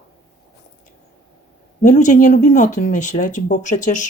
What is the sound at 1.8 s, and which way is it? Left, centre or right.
Speech, left.